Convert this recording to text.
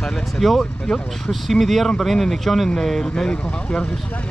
Yo pues sí me dieron también inyección en el médico. Gracias.